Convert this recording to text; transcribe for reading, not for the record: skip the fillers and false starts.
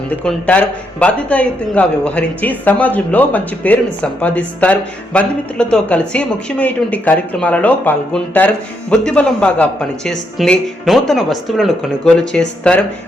అందుకుంటారు. బాధ్యతాయుతంగా వ్యవహరించి సమాజంలో మంచి పేరును సంపాదిస్తారు. బంధుమిత్రులతో కలిసి ముఖ్యమైనటువంటి కార్యక్రమాలలో పాల్గొంటారు. బుద్ధిబలం బాగా పనిచేస్తుంది. నూతన వస్తువులను కొనుగోలు చేస్తారు.